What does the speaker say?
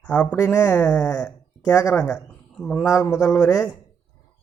அப்படின்னு கேட்குறாங்க. முன்னாள் முதல்வரே.